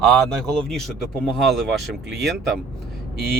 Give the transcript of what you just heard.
А найголовніше, допомагали вашим клієнтам. І